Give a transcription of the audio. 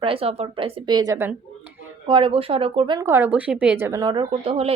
Price, offer প্রাইসে পেয়ে যাবেন। ঘরে বসে অর্ডার করবেন, ঘরে বসেই পেয়ে যাবেন। অর্ডার করতে হলে।